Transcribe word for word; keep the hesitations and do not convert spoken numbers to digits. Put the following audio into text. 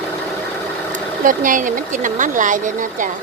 รถใหญ่เนี่ยมันกินน้ำมันหลายเลยนะจ๊ะ